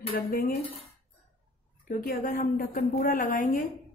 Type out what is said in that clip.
रख देंगे, क्योंकि अगर हम ढक्कन पूरा लगाएंगे।